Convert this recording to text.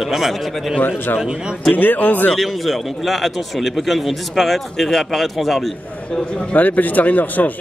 Pas mal. Ouais, j'avoue. Il est 11h. Il est 11h, donc là, attention, les Pokémon vont disparaître et réapparaître en Zarbi. Allez, petit Tarinor, change.